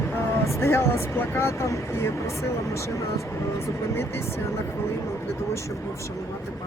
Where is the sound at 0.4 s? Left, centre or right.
Left.